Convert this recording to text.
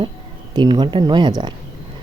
3 ঘন্টায় 9,000।